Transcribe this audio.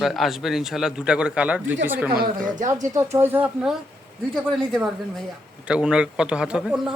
আসবেন ইনশাল্লাহ, দুটা করে কালার, দুই পিস করে মাল নিতে পারবেন। যার যেটা চয়েস হয় আপনারা দুইটা করে নিতে পারবেন ভাইয়া। এটা ওনার কত হাত হবে?